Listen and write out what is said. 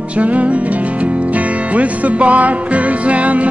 With the barkers and the